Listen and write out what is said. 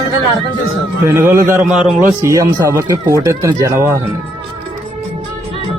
Penugollu ధర్మారంలో CM సభకి పోటెత్తిన జనవాహిని.